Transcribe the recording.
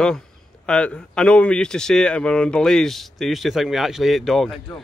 I know when we used to say it and we were in Belize, they used to think we actually ate dog.